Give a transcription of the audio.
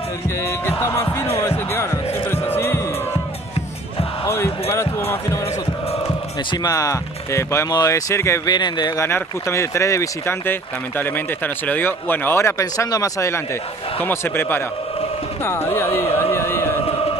El que está más fino es el que gana, siempre es así. Hoy Pucará estuvo más fino que nosotros. Encima podemos decir que vienen de ganar justamente 3 de visitante, lamentablemente esta no se lo dio. Bueno, ahora pensando más adelante, ¿cómo se prepara? Nada, día a día, día a día esto.